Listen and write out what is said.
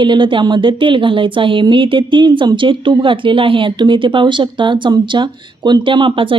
केलेलं त्यामध्ये तेल घालायचं आहे. मी इथे 3 चमचे तूप घातलेलं आहे. तुम्ही इथे पाहू शकता चमचा कोणत्या मापाचा.